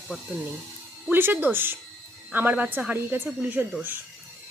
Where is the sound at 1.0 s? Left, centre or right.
Right.